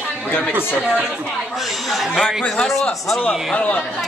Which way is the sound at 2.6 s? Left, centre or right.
Centre.